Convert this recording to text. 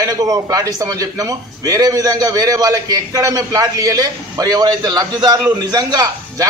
ఆయనకు ఒక ప్లాట్ ఇస్తామని చెప్పినాము. వేరే విధంగా వేరే వాళ్ళకి ఎక్కడ మేము ప్లాట్లు ఇవ్వలే. మరి ఎవరైతే లబ్ధిదారులు నిజంగా.